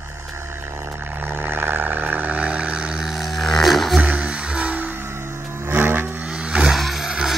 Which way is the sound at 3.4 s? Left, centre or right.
Centre.